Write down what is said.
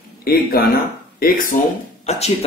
एक गाना, एक सॉन्ग अच्छी।